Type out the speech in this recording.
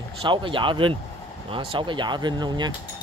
6 cái vỏ rin. Đó, 6 cái vỏ rin luôn nha.